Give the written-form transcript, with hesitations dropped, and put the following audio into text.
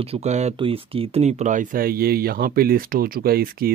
चुका है तो इसकी इतनी प्राइस है, ये यहाँ पे लिस्ट हो चुका है, इसकी।